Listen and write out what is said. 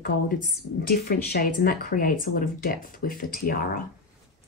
Gold. It's different shades, and that creates a lot of depth with the tiara.